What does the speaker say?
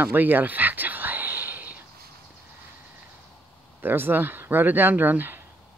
Gently yet effectively. There's a rhododendron.